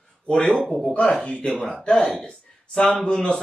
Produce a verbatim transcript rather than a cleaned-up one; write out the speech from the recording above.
これをここから引いてもらったらいいです。さんぶんのさん。